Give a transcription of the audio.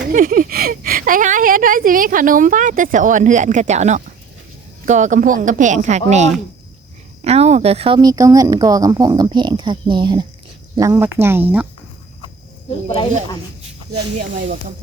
ไปหาเห็ดไว้สิมีขนมป้าแต่สะอ่อนเหือนเขาเจ้าเนาะ ก่อกำพงกำแพงคักแน่ เอ้าก็เขามีก็เงินก่อกำพงกำแพงคักแน่หั้นนะหลังบักใหญ่เนาะ เพื่อนเมียใหม่บอกคำ